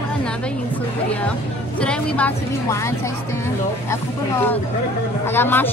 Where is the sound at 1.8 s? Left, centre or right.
Centre.